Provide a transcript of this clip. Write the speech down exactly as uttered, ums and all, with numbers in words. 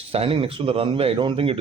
Standing next to the runway, I don't think it.